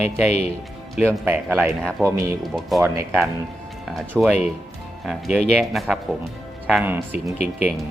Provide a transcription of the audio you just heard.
ไม่ใช่เรื่องแปลกอะไรนะฮะเพราะมีอุปกรณ์ในการ ช่วย เยอะแยะนะครับผมช่างศิลป์เก่ง